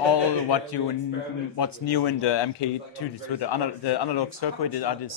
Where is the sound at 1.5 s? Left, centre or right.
Left.